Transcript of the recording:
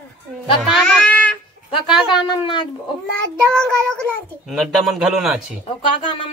त का गाना में नाचबो? नड्डा मन घलो नाची। नड्डा मन घलो नाची। अउ का गाना में